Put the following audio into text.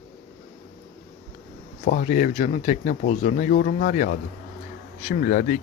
Fahriye Evcen'in tekne pozlarına yorumlar yağdı. Şimdilerde.